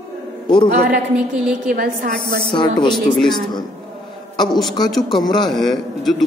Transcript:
और रखने के लिए केवल 60 वस्तुओं के लिए स्थान। अब उसका जो कमरा है, जो।